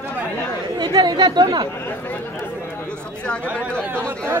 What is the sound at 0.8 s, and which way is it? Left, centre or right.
Speech, right.